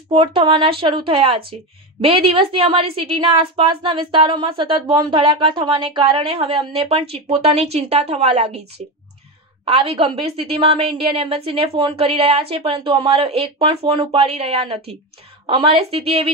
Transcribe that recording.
વિસ્ફોટ થવાના શરૂ થયા છે. 2 દિવસથી અમારી સિટીના આસપાસના વિસ્તારોમાં સતત બોમ્બ ધડાકા થવાને કારણે હવે અમને પણ પોતાની ચિંતા થવા લાગી છે. આવી ગંભીર સ્થિતિમાં અમે ઇન્ડિયન એમ્બેસીને ફોન કરી રહ્યા છે, પરંતુ અમારો એક પણ ફોન ઉપાડી રહ્યા નથી. અમારી સ્થિતિ એવી.